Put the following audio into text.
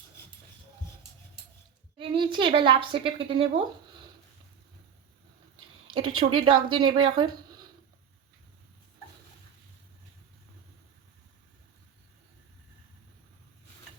কেটে নিয়েছি, এবার লাভ শেপে কেটে নেব। একটু ছুরির ডগ দিয়ে নেবো এখন।